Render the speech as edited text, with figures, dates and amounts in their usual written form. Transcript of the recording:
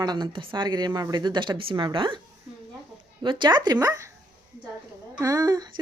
ಮಾಡೋಣಂತ ಸಾರ್ಗಿರಿ ಏನು ಮಾಡ್ಬಿಡಿ, ಇದ್ದಷ್ಟು ಬಿಸಿ ಮಾಡ್ಬಿಡ. ಇವತ್ತು ಜಾತ್ರೆ ಮಾ. ಹಾಂ.